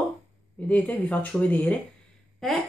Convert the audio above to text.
Vedete, vi faccio vedere, è